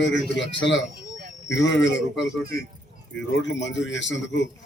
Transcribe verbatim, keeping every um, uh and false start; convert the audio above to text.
రెండు లక్షల ఇరవై వేల రూపాయలతోటి ఈ రోడ్లు మంజూరు చేసినందుకు.